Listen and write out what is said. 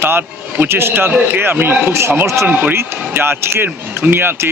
তার প্রচেষ্টাকে আমি খুব সমর্থন করি যে আজকের দুনিয়াতে।